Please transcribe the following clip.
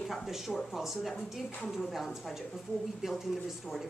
Up the shortfall so that we did come to a balanced budget before we built in the restorative.